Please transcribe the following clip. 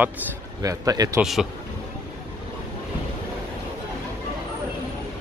Veyahut da etosu.